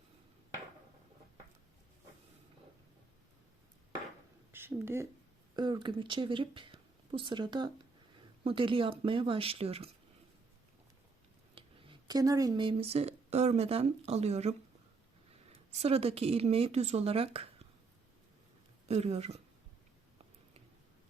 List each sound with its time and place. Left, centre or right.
4.5 s speech: centre
11.5 s speech: centre
15.8 s speech: right
18.9 s speech: right